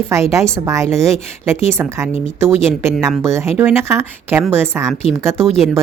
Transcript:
ไฟได้สบายเลย และที่สำคัญนี่มีตู้เย็นเป็น number ให้ด้วยนะคะ แคมป์เบอร์ 3 พิมพ์ก็ตู้เย็นเบอร์